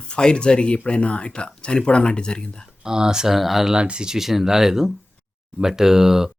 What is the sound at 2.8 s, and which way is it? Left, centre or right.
Speech, centre.